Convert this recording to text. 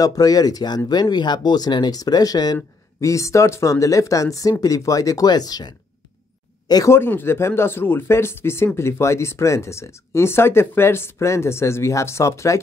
Priority, and when we have both in an expression, we start from the left and simplify the question. According to the PEMDAS rule, first we simplify these parentheses. Inside the first parenthesis, we have subtraction.